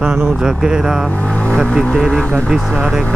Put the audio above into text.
सानू जगेरा, कदी तेरी कदी सारे।